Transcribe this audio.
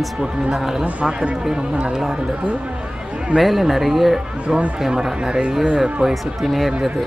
போட்டுருந்தாங்க. அதெல்லாம் பார்க்குறதுக்கே ரொம்ப நல்லா இருந்தது. மேலே நிறைய ட்ரோன் கேமரா நிறைய போய் சுற்றினே இருந்தது.